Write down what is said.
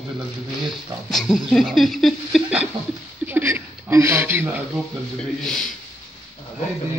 للبيبيات، عم تعطينا اجوب للبيبيات. هيدي.